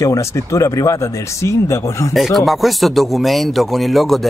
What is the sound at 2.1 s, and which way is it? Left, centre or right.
Speech, centre.